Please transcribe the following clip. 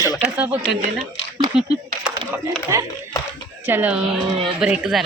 कसं पकडलेला. चलो, ब्रेक झाला.